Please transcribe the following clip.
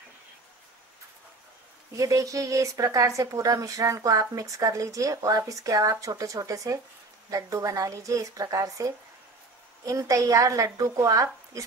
ये देखिए, ये इस प्रकार से पूरा मिश्रण को आप मिक्स कर लीजिए और अब इसके आप छोटे छोटे से लड्डू बना लीजिए इस प्रकार से। इन तैयार लड्डू को आप इस